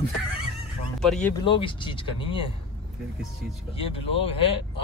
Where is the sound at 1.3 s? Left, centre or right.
Centre.